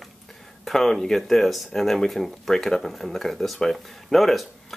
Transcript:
cone, you get this, and then we can break it up and look at it this way. Notice,